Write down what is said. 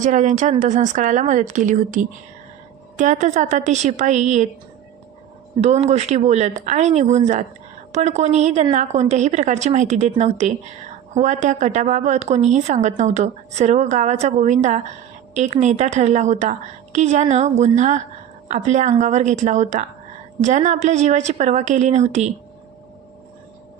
राजांच्या अंत्यसंस्काराला मदत केली होती. त्यातच आता ते शिपाई येत, दोन गोष्टी बोलत आणि निघून जात, पण कोणीही त्यांना कोणत्याही प्रकारची माहिती देत नव्हते वा त्या कटाबाबत कोणीही सांगत नव्हतं. सर्व गावाचा गोविंदा एक नेता ठरला होता की ज्यानं गुन्हा आपल्या अंगावर घेतला होता, ज्यानं आपल्या जीवाची पर्वा केली नव्हती.